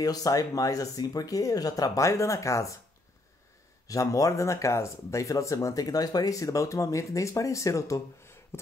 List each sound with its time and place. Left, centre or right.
0.0 s speech: left
3.8 s speech: left